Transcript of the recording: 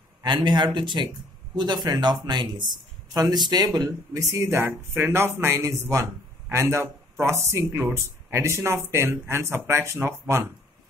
And we have to check who the friend of 9 is. From this table, we see that friend of 9 is 1 and the process includes addition of 10 and subtraction of 1.